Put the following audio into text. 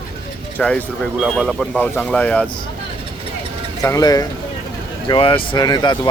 40 रुपये गुलाबाला पण भाव चांगला आहे आज. चांगलं आहे. जेव्हा सण येतात.